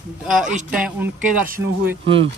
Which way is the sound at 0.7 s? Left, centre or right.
Centre.